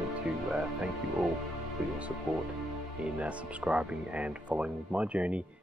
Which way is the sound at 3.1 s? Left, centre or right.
Right.